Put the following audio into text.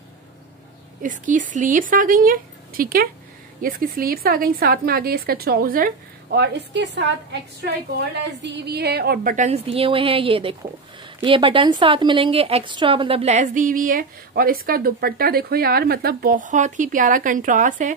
इसकी स्लीव्स आ गई हैं, ठीक है, ये इसकी स्लीव्स आ गई, साथ में आ गई इसका ट्राउजर, और इसके साथ एक्स्ट्रा एक और लेस दी हुई है और बटन्स दिए हुए हैं। ये देखो, ये बटन साथ मिलेंगे, एक्स्ट्रा मतलब लेस दी हुई है। और इसका दुपट्टा देखो यार, मतलब बहुत ही प्यारा कंट्रास्ट है।